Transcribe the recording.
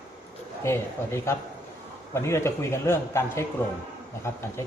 โอเคสวัสดีครับ วันนี้เราจะคุยกันเรื่องการใช้โกร่งนะครับ การใช้